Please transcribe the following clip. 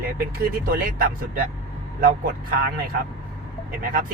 เลยเป็นคลื่นที่ตัวเลขต่ำสุดด้วยเรากดค้างเลยครับ เห็นไหมครับ